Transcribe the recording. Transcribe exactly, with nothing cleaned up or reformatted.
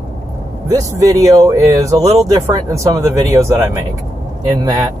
This video is a little different than some of the videos that I make in that